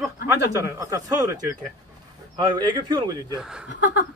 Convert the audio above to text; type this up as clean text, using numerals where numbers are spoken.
앉았잖아요. 아까 서 그랬죠, 이렇게. 아유, 애교 피우는 거죠, 이제.